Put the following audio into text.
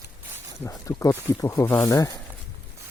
No, tu kotki pochowane.